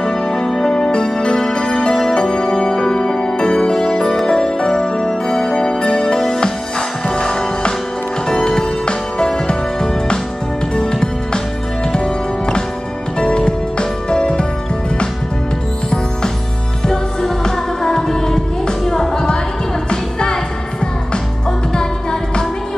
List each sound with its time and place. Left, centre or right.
0.0 s music: centre
0.7 s music: left
6.1 s music: centre
7.1 s music: left
16.8 s music: left
19.9 s music: left